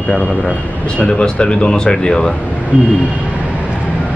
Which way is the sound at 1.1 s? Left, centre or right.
Left.